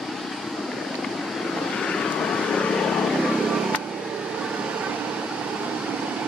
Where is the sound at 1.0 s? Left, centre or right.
Centre.